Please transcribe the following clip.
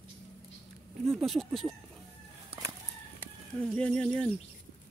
Ano, pasok, pasok. Yan, yan, yan.